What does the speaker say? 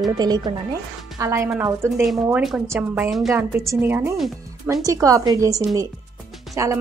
తెలియకుండానే. అలా ఏమన్నా అవుతుందేమో అని కొంచెం భయంగా అనిపించింది, కానీ మంచి కోఆపరేట్ చేసింది. చాలా.